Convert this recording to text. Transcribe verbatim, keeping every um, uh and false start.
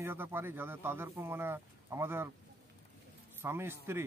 যেতে পারি, যাতে তাদেরকেও মানে আমাদের স্বামী স্ত্রী।